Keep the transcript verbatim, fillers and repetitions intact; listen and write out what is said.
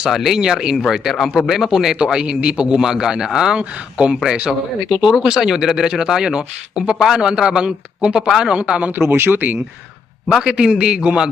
Sa linear inverter. Ang problema po nito ay hindi po gumagana ang compressor. Ituturo ko sa inyo, dire-diretso na tayo, no, kung paano ang trabang, kung paano ang tamang troubleshooting, bakit hindi gumagana.